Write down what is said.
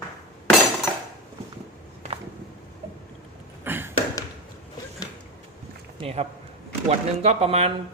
นี่ครับ ขวดหนึ่งก็ประมาณ